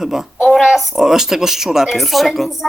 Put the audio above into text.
Chyba. Oraz Oraz tego szczura pierwszego. Solenizanta.